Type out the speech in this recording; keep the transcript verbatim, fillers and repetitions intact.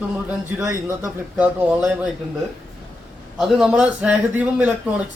തൊണ്ണൂറ്റഞ്ച് രൂപ ഇന്നത്തെ ഫ്ലിപ്കാർട്ട് ഓൺലൈൻ റേറ്റ് ഉണ്ട്. അത് നമ്മളെ സ്നേഹദീപം ഇലക്ട്രോണിക്സ്.